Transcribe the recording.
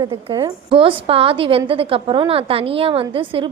கோஸ் பாதி வெந்ததுக்கப்புறம் நான் தனியாக வந்து சிறு